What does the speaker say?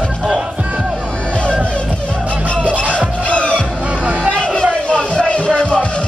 Thank you very much. Thank you very much.